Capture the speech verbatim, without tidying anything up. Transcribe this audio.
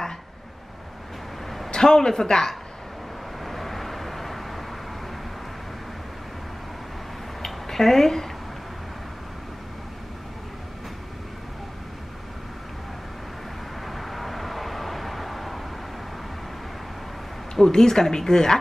Totally forgot. Okay. Oh, these gonna be good. I